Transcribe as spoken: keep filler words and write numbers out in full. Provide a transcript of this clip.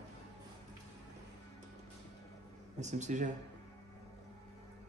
Myslím si, že.